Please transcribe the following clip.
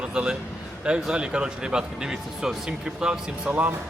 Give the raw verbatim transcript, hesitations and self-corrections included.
Роздали. Та й взагалі, коротше, ребятки, дивіться, все, всім крипта, всім салам.